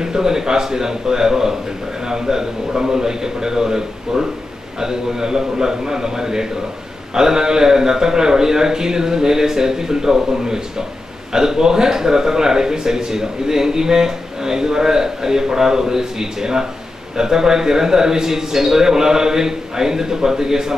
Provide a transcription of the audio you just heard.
Filter கொஞ்சம் costly தான், 30,000 ரூபா வரும் ஃபில்டர். ஏன்னா வந்து அது உடம்பில் வைக்கப்படுகிற ஒரு பொருள், அது ஒரு நல்ல பொருளாக இருக்குன்னா அந்த மாதிரி ரேட் வரும். அதை நாங்கள் ரத்த குழாய் வழியாக கீழிருந்து மேலே சேர்த்து ஃபில்டரை ஓப்பன் பண்ணி வச்சுட்டோம். அது போக இந்த ரத்த குழாய் அடைப்பையும் சரி செய்தோம். இது எங்கேயுமே இதுவரை அறியப்படாத ஒரு சிகிச்சை. ஏன்னா ரத்த குழாய் திறந்த அறுவை சிகிச்சை என்பதே உலக அளவில் 5 to 10 case தான்.